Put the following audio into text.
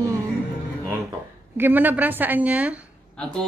Mantap. Gimana perasaannya? Aku.